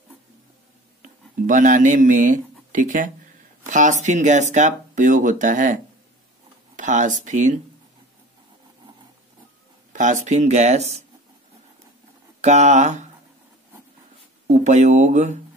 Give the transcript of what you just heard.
बनाने में, ठीक है, फास्फीन गैस का प्रयोग होता है। फास्फीन गैस का उपयोग।